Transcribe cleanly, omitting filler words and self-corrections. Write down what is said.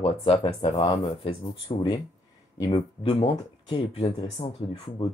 WhatsApp, Instagram, Facebook, ce que vous voulez. Ils me demandent quel est le plus intéressant entre du full body.